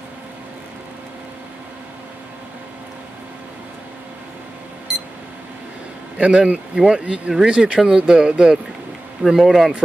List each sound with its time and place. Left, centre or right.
6.1 s speech: centre
9.2 s speech: centre